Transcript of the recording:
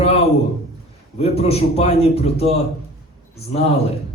Справу. Ви, прошу пані, про то знали.